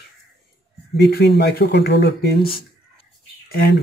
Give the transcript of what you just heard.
between microcontroller pins and